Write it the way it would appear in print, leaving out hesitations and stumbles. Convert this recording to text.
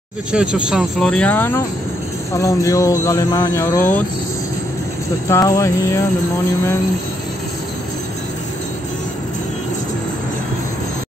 The Church of San Floriano along the old Alemagna Road, the tower here, the monument.